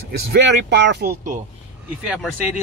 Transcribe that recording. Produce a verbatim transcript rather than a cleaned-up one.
It's very powerful too. If you have Mercedes.